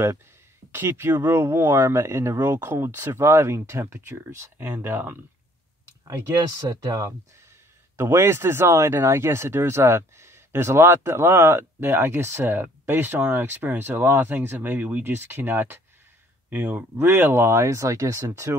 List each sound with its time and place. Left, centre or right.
0.7 s speech: right
6.0 s speech: right
7.9 s speech: right